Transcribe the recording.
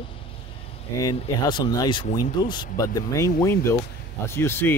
And it has some nice windows, but the main window, as you see,